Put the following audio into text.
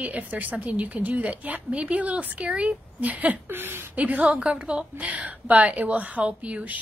If there's something you can do that, yeah, maybe a little scary, maybe a little uncomfortable, but it will help you.